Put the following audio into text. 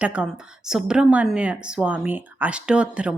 Subrahmanya స్వామి అష్టోత్తరం.